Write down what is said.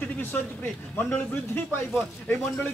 ବିଷୟରେ ଯେପରି ମଣ୍ଡଳୀ ବୃଦ୍ଧି ପାଇବ, ଏଇ ମଣ୍ଡଳୀ।